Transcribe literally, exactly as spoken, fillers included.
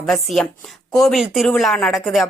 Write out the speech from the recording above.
அவசியம். கோவில் திருவிழா நடக்குது.